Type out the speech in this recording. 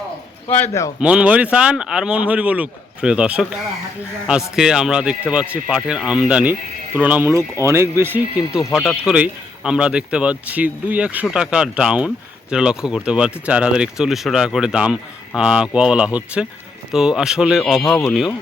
কয় দাও। মন ভরি চান আর মন ভরি বলুক। প্রিয় দর্শক, আজকে আমরা দেখতে পাচ্ছি পাটের আমদানি তুলনামূলক অনেক বেশি, কিন্তু হঠাৎ করেই আমরা দেখতে পাচ্ছি 200-100 টাকা ডাউন, যেটা লক্ষ্য করতে পারছি 4100 টাকা করে দাম কোয়া বলা হচ্ছে। তো আসলে অভাবনীয়।